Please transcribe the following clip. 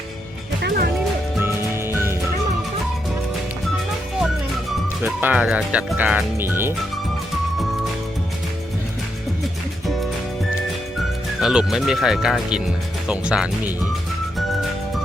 ต้ามองนี่ลูก นี่ ต้ามองก็ มันต้องคนนะ เวสป้าจะจัดการหมี สรุปไม่มีใครกล้ากินนะสงสารหมี